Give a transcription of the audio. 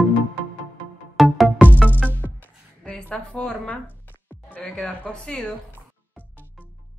De esta forma debe quedar cocido.